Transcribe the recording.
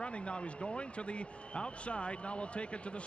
Running now, he's going to the outside. Now we'll take it to the